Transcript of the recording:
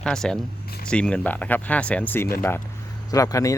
540,000 บาทนะครับ540,000 บาทสำหรับคันนี้